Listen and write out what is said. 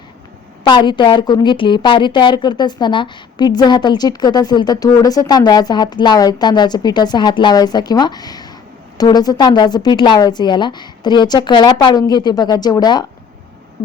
पारी तयार करून घेतली. पारी तयार करत असताना पीठ जर हाताला चिटकत असेल तर थोडंसं तांदळाचा हात लावायचा, तांदळाच्या पिठाचा हात लावायचा किंवा थोडंसं तांदळाचं पीठ लावायचं याला. तर याच्या कळ्या पाडून घेते बघा, जेवढ्या.